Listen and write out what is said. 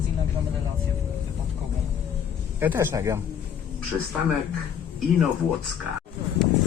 Nagram relację wypadkową. Ja też nagram. Przystanek Inowłocka.